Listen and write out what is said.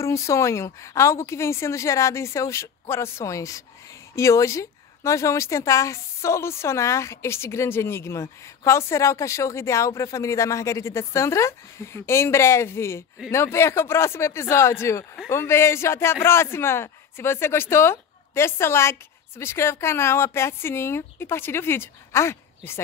Um sonho, algo que vem sendo gerado em seus corações. E hoje nós vamos tentar solucionar este grande enigma. Qual será o cachorro ideal para a família da Margarida e da Sandra? Em breve. Não perca o próximo episódio. Um beijo, até a próxima. Se você gostou, deixe seu like, subscreva o canal, aperte o sininho e partilhe o vídeo. Ah,